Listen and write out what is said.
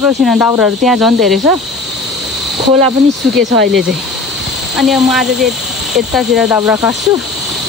छैन दाउराहरू त्यहाँ झन् धेरै छ। खोला पनि सुकेछ अहिले चाहिँ। अनि म आज चाहिँ यतातिर दाउरा काट्छु।